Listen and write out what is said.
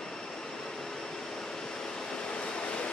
(no speech)